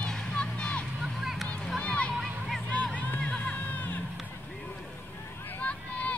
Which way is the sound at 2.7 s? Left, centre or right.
Left.